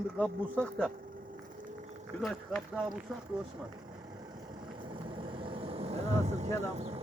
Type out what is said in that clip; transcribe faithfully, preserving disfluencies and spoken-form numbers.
Bir kap bulsak da birkaç kap daha bulsak da Osman. Velhasıl kelam.